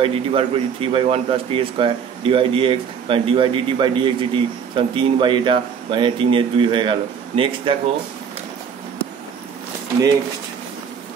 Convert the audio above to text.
DT বার করেছি 3 by 1 plus t square dy dx, মানে dy dt by dx dt সমান 3 by এটা, মানে 3-এর 2 হয়ে গেল। নেক্সট দেখো, নেক্সট।